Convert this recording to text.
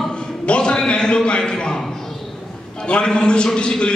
बहुत सारे नए लोग आए थे वहाँ। हमारी मुंबई छोटी सी गली।